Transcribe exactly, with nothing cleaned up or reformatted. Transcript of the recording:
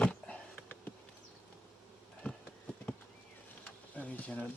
We cannot.